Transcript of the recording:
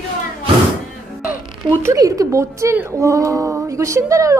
어떻게 이렇게 멋진, 와, 이거 신데렐라.